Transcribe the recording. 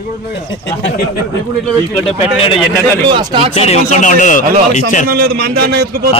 ఇక్కడ పెట్టాడు ఎన్నకలు ఇచ్చాడు, ఇవ్వకుండా ఉండదు, ఇచ్చాడు. సంబంధం లేదు, మందాన్న ఎత్తుకుపోతే.